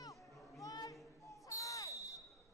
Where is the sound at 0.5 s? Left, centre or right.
Left.